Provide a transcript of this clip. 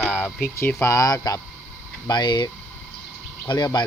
พริกชี้ฟ้ากับ ใบ เขาเรียกใบ